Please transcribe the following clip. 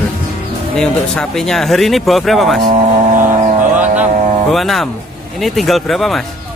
Ini untuk sapinya. Hari ini bawa berapa, Mas? Bawa 6. Bawa 6. Ini tinggal berapa, Mas?